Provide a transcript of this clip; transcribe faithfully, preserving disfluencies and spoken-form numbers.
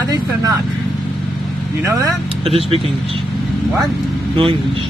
Spanish or not? You know that? I don't speak English. What? No English.